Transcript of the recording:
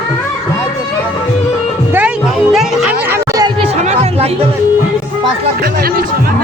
দেই দেই, আমি এই সমাধান দিই। 5 লাখ দিলে। আমি সমাধান।